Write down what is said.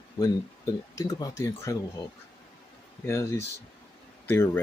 But think about the Incredible Hulk. Yeah, he's theoretically.